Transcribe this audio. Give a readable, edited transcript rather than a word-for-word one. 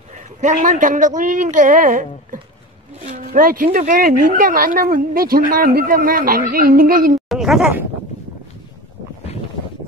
그냥만 장사꾼이니까. 왜 진돗개를 민자 만나면 몇 천만 원, 몇백만 원 만들 수 있는 거지. 가자.